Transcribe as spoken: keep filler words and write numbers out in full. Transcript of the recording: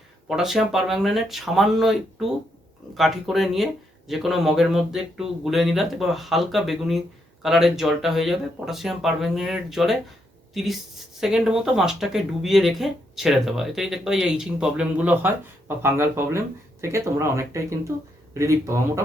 Potassium permanganate সামান্য একটু কাঠি করে নিয়ে যে কোনো মগের মধ্যে একটু গুলে নিলে দেখবে হালকা বেগুনি কালারের জলটা হয়ে যাবে। পটাশিয়াম পারম্যাঙ্গানেট জলে তিরিশ সেকেন্ড মতো মাছটাকে ডুবিয়ে রেখে ছেড়ে দেওয়া, এটাই দেখবা এই ইচিং প্রবলেমগুলো হয় বা ফাঙ্গাল প্রবলেম থেকে তোমরা অনেকটাই কিন্তু রিলিফ পাবো। মোটামুটি।